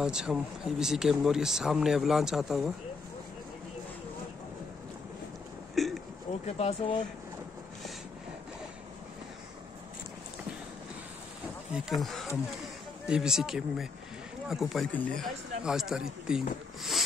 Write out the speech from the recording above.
आज हम ABC camp में और ये सामने एवलांच आता हुआ। Okay, pass over. ये कल हम ABC camp में ऑक्यूपाई कर लिया। आज तारीख 3।